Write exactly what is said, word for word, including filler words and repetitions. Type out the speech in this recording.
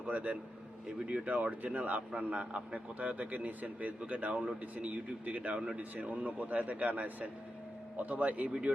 করে দেন। এই ভিডিওটা অরিজিনাল আপনার না, আপনি কোথায় থেকে নিয়েছেন, ফেসবুকে ডাউনলোড দিচ্ছেন, ইউটিউব থেকে ডাউনলোড দিচ্ছেন, অন্য কোথায় থেকে আনাইছেন, অথবা এই ভিডিও।